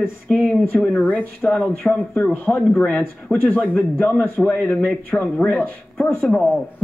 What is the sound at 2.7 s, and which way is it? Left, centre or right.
A man's voice, centre.